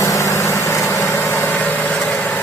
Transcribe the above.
(no speech)